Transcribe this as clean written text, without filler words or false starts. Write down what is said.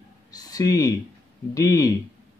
C, D.